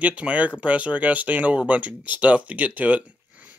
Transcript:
Get to my air compressor, I gotta stand over a bunch of stuff to get to it.